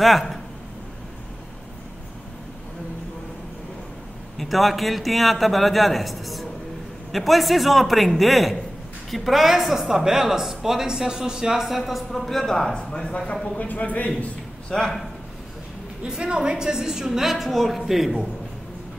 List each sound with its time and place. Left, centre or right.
0.0 s speech: centre
4.4 s a man's voice: centre
11.6 s speech: centre
13.6 s a man's voice: left
14.7 s speech: centre
16.1 s a woman's voice: centre